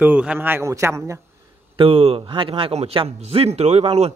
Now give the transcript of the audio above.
Từ 22 con 100 nhá. Từ 220 con 100 zin tuyệt đối bác luôn.